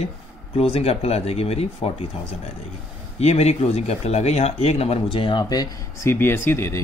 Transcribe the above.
Closing capital आ जाएगी मेरी 40,000 आ जाएगी। ये मेरी क्लोजिंग कैपिटल आ गई। यहाँ एक नंबर मुझे यहाँ पे CBSE दे देगी।